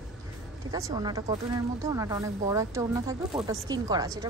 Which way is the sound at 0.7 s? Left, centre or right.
Centre.